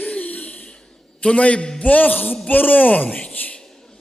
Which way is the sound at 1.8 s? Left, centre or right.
Left.